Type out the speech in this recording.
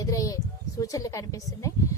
ఎదురయ్యే సూచనలు కనిపిస్తున్నాయి.